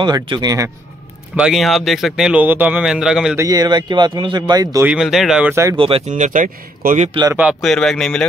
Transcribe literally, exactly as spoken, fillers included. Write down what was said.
घट चुके हैं। बाकी यहाँ आप देख सकते हैं लोगो तो हमें महिंद्रा का मिलता है। एयरबैग की बात करूँ सिर्फ भाई दो ही मिलते हैं, ड्राइवर साइड, गो पैसेंजर साइड, कोई भी पिलर पर आपको एयरबैग नहीं मिलेगा।